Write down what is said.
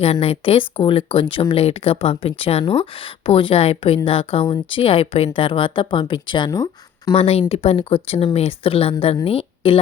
అయితే స్కూల్కి కొంచెం లేట్గా పంపించాను. పూజ అయిపోయిన దాకా ఉంచి అయిపోయిన తర్వాత పంపించాను. మన ఇంటి పనికి వచ్చిన మేస్త్రులందరినీ ఇలా.